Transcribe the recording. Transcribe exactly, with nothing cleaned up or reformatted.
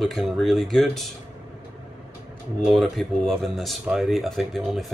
Looking really good. A lot of people loving this Spidey. I think the only thing